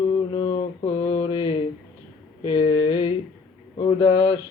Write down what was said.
করে এই উদাস।